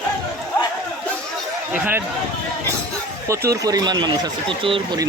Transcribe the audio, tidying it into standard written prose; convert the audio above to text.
এখানে প্রচুর পরিমাণ মানুষ আছে, প্রচুর পরিমাণ।